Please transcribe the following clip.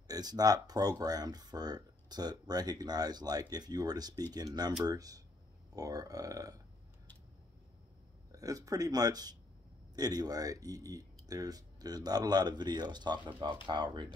It's not programmed for to recognize, like, if you were to speak in numbers or it's pretty much, anyway, there's not a lot of videos talking about Kaory.